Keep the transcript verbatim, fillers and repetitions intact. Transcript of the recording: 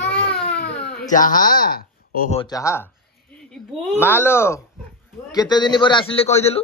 ଚାହା, ଓହୋ ଚାହା। ମାଲୋ, କେତେ ଦିନ ପରେ ଆସିଲେ କହିଦେଲୁ।